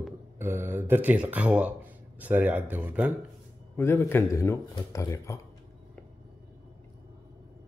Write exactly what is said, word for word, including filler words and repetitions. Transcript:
آه، درت ليه القهوة سريعة الذوبان، ودابا كندهنو بهذه الطريقة.